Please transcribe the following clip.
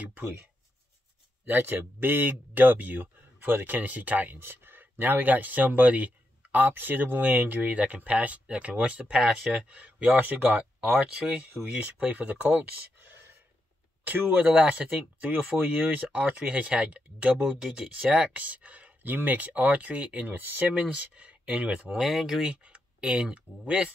Dupree. That's a big W for the Tennessee Titans. Now we got somebody opposite of Landry that can pass, that can rush the passer. We also got Autry, who used to play for the Colts. Two of the last, I think, 3 or 4 years, Autry has had double-digit sacks. You mix Autry in with Simmons, in with Landry, in with